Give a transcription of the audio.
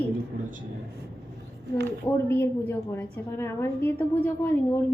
পুজো করেছে। ওর বিয়ের পুজো করেছে, মানে আমার বিয়ে তো পুজো করেনি, ওর।